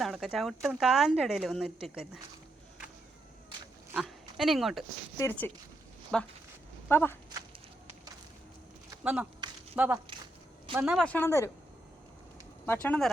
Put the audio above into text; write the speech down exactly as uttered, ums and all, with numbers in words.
നടക്ക, ചവിട്ടും കാലിന്റെ ഇടയിൽ വന്നിട്ടിരിക്കരുത്. ആ, ഇനി ഇങ്ങോട്ട് തിരിച്ച് ബാ ബാ ബാ, വന്നോ, ബാ ബാ, വന്നാൽ ഭക്ഷണം തരും, ഭക്ഷണം തരാം.